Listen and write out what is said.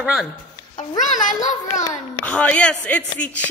Run. A run, I love run. Oh yes, it's the